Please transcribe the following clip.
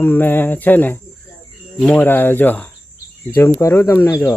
મેં છે ને મોર આવ્યો, જો ઝૂમ કરું તમને, જો.